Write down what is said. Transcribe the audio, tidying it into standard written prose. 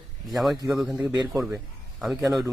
যে আমাকে কীভাবে ওখান থেকে বের করবে, আমি কেন ওই।